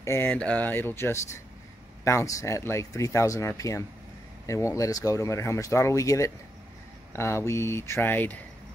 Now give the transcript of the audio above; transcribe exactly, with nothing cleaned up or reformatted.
And uh, it'll just bounce at like three thousand R P M. It won't let us go no matter how much throttle we give it. Uh, we tried.